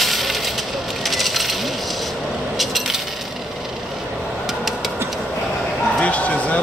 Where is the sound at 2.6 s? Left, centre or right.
Centre.